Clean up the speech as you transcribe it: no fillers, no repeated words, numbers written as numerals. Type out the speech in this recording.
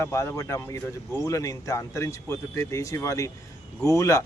బాధపడ్డాం. ఈరోజు గోవులను ఇంత అంతరించిపోతుంటే దేశవాళీ గోవుల.